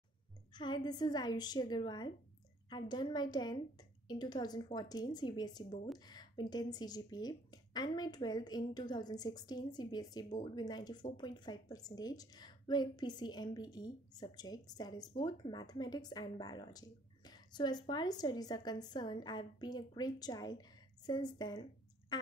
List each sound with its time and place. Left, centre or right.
0.5 s a woman's voice: centre